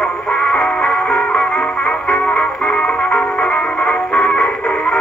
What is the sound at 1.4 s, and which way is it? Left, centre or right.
Music, centre.